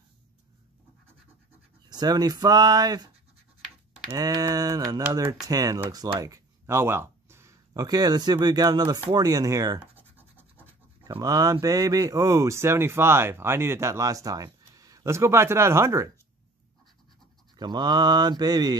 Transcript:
75. And another 10, looks like. Oh, well. Okay, let's see if we got another 40 in here. Come on, baby. Oh, 75. I needed that last time. Let's go back to that 100. Come on, baby.